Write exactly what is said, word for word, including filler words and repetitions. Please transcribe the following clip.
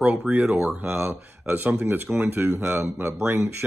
Appropriate or uh, uh, something that's going to um, uh, bring